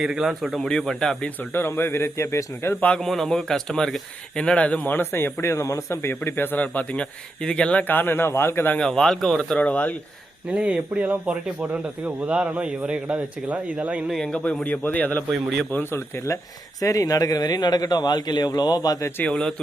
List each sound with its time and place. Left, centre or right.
0.0 s speech: centre
1.4 s speech: left
2.8 s a man's voice: centre; by 8.8 s left
8.8 s speech: centre
9.6 s a man's voice: centre
10.5 s a man's voice: centre
14.1 s speech: centre
14.6 s a man's voice: left
19.2 s speech: centre